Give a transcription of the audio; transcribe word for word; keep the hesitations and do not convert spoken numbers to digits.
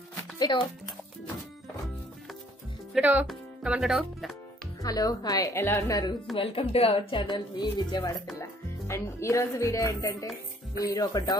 Pluto, Pluto, come on Pluto. Hello, hi, ఎలా ఉన్నారు? Welcome to our channel, మీ విజయవాడ పిల్ల. And ఈరోజు వీడియో ఏంటంటే, మీరు ఒక డాగ్.